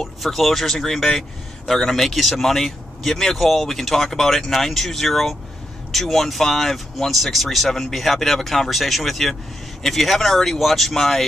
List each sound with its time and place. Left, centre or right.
0.2 s speech: centre